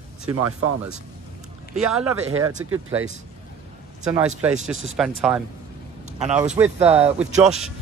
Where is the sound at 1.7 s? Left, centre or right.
Centre.